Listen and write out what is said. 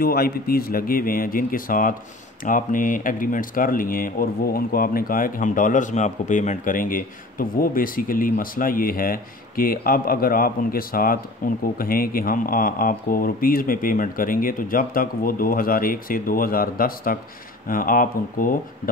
जो IPPs लगे हुए हैं, जिनके साथ आपने एग्रीमेंट्स कर लिए हैं और वो उनको आपने कहा है कि हम डॉलर्स में आपको पेमेंट करेंगे, तो वो बेसिकली मसला ये है कि अब अगर आप उनके साथ उनको कहें कि हम आपको रुपीज़ में पेमेंट करेंगे, तो जब तक वो 2001 से 2010 तक आप उनको।